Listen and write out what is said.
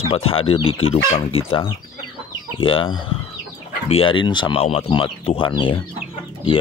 Sempat hadir di kehidupan kita, ya. Biarin sama umat-umat Tuhan ya.